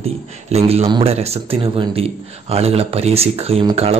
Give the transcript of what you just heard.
അല്ലെങ്കിൽ നമ്മുടെ രസത്തിന് വേണ്ടി ആളുകളെ പരിഹസിക്കുകയും കള.